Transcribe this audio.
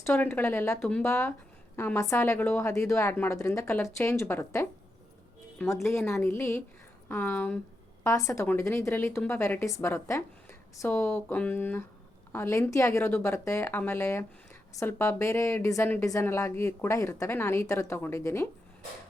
ರೆಸ್ಟೋರೆಂಟ್ಗಳಲ್ಲೆಲ್ಲ ತುಂಬ ಮಸಾಲೆಗಳು ಅದು ಇದು ಆ್ಯಡ್ ಮಾಡೋದ್ರಿಂದ ಕಲರ್ ಚೇಂಜ್ ಬರುತ್ತೆ. ಮೊದಲಿಗೆ ನಾನಿಲ್ಲಿ ಪಾಸ್ತಾ ತೊಗೊಂಡಿದ್ದೀನಿ. ಇದರಲ್ಲಿ ತುಂಬ ವೆರೈಟೀಸ್ ಬರುತ್ತೆ. ಸೊ ಲೆಂತಿ ಆಗಿರೋದು ಬರುತ್ತೆ, ಆಮೇಲೆ ಸ್ವಲ್ಪ ಬೇರೆ ಡಿಸೈನಲ್ಲಾಗಿ ಕೂಡ ಇರ್ತವೆ. ನಾನು ಈ ಥರದ್ದು ತೊಗೊಂಡಿದ್ದೀನಿ.